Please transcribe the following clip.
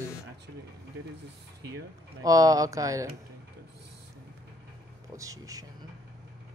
Actually, there is this here. Like Oh, okay. Take the same. Position.